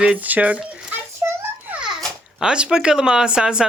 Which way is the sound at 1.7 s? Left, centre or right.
Centre.